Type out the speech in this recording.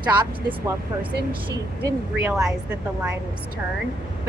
Stopped this one person. She didn't realize that the line was turned, but